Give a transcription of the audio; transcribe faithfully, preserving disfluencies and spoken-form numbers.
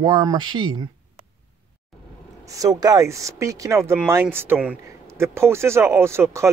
War Machine. So guys, speaking of the Mind Stone, the posters are also colored.